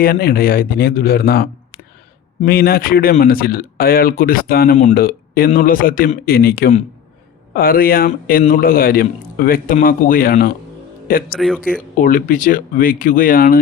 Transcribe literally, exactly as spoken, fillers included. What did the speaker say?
ഇടയായതിനെ തുടർന്ന് മീനാക്ഷിയുടെ മനസ്സിൽ അയാൾക്കൊരു സ്ഥാനമുണ്ട് എന്നുള്ള സത്യം എനിക്കും അറിയാം എന്നുള്ള കാര്യം വ്യക്തമാക്കുകയാണ്. എത്രയൊക്കെ ഒളിപ്പിച്ച് വെക്കുകയാണ്.